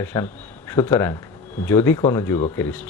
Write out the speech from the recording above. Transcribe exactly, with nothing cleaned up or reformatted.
সুতরাং যদি কোনো যুবকের।